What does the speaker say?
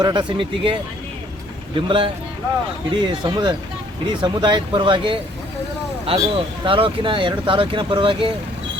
ಹೋರಾಟ ಸಮಿತಿಗೆ ಬೆಂಬಲ ಇಡೀ ಸಮುದಾಯದ ಪರವಾಗಿ ಹಾಗೂ ಎರಡು ತಾಲೂಕಿನ ಪರವಾಗಿ.